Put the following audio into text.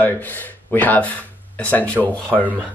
So we have essential home